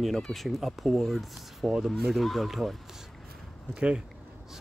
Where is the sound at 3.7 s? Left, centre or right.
Centre.